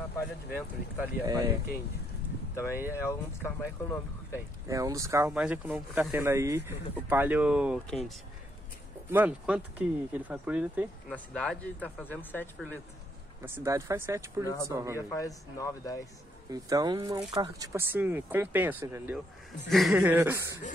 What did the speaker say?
Palio Adventure, que tá ali, a Palio Candy. Também é um dos carros mais econômicos que tem. É um dos carros mais econômicos que tá tendo aí, o Palio Candy. Mano, quanto que ele faz por litro aí? Na cidade tá fazendo 7 por litro. Na cidade faz 7 por litro só, Na rodovia faz 9, 10. Então é um carro que, tipo assim, compensa, entendeu?